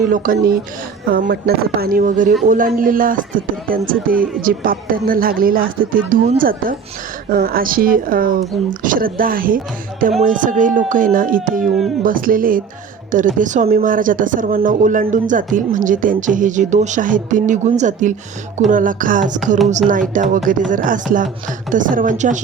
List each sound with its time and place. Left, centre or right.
0.1 s speech: right